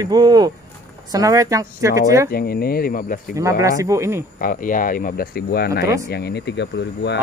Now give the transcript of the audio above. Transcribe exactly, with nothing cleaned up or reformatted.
Ribu. Snow White yang kecil-kecil? Yang ini lima belas ribuan. lima belas ribu ini. Kalau ya lima belas ribuan. Nah, Nah, yang, yang ini tiga puluh ribuan.